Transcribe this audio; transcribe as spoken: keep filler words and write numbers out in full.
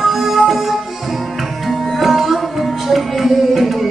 Ram.